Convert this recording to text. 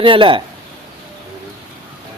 അല്ലേ?